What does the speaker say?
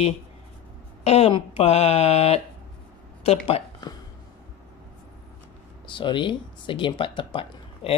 Empat tepat. Sorry, segi empat tepat.